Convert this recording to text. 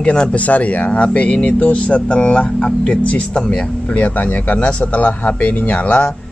Kemungkinan besar ya, HP ini tuh setelah update sistem ya kelihatannya, karena setelah HP ini nyala